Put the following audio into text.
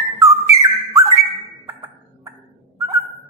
(no speech)